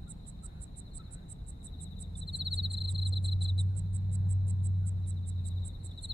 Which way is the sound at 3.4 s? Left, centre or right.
Right.